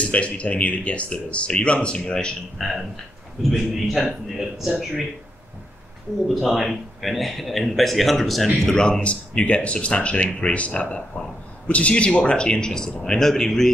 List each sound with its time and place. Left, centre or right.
0.0 s speech: left
2.6 s a man's voice: centre
6.2 s a man's voice: centre